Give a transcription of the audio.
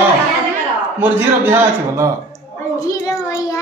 ମୋର୍ ଝିର ବିହା ଅଛି ବଲ। ଝିର ବିହା।